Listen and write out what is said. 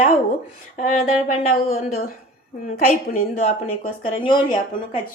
ಅವು ದಾದ ಪಂಡ ಅವು ಒಂದು ಕೈಪುಣಿ ಇಂದು ಆಪುನೆಗೋಸ್ಕರ ಞೋಲಿ ಆಪುನು ಕಜ್ಜಿ.